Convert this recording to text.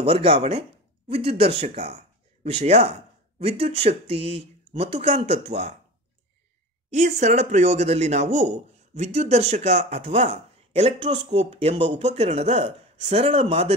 ವರ್ಗಾವಣೆ, ವಿದ್ಯುದ್ದರ್ಶಕ. ವಿಷಯ ವಿದ್ಯುತ್ ಶಕ್ತಿ ಮತ್ತು ಕಾಂತತ್ವ. ಈ ಸರಳ ಪ್ರಯೋಗದಲ್ಲಿ ನಾವು ವಿದ್ಯುದ್ದರ್ಶಕ ಅಥವಾ ಎಲೆಕ್ಟ್ರೋಸ್ಕೋಪ್ ಎಂಬ ಉಪಕರಣದ ಸರಳ ಮಾದರಿ.